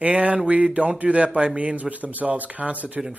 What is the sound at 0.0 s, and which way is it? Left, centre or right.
Speech, right.